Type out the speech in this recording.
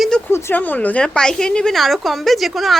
কিন্তু খুচরা মূল্য, যারা পাইকারি নেবেন আরও কমবে। যে কোনো।